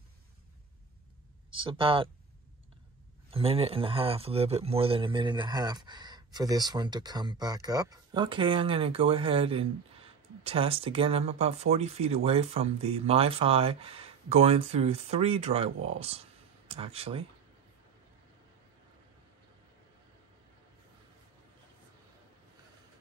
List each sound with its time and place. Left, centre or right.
1.5 s a man's voice: centre
3.3 s a man's voice: centre